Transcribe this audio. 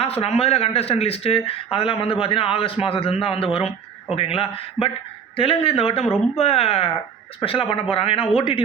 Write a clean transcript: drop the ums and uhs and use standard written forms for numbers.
So நம்ம இதில் contestant list அதெல்லாம் வந்து பார்த்தீங்கன்னா ஆகஸ்ட் மாதத்துலேருந்து தான் வந்து வரும், ஓகேங்களா? பட் தெலுங்கு இந்த வட்டம் ரொம்ப ஸ்பெஷலாக பண்ண போகிறாங்க. ஏன்னா ஓடிடி.